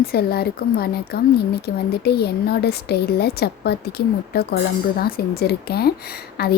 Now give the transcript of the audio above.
எல்லாருக்கும் வணக்கம். இன்றைக்கி வந்துட்டு என்னோடய ஸ்டைலில் சப்பாத்திக்கு முட்டை குழம்பு தான் செஞ்சுருக்கேன். அது.